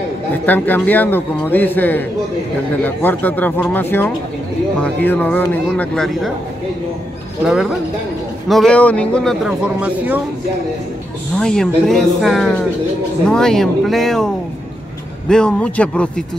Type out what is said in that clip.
Están cambiando, como dice el de la Cuarta Transformación, pues aquí yo no veo ninguna claridad, la verdad. No veo ninguna transformación. No hay empresa, no hay empleo. Veo mucha prostitución.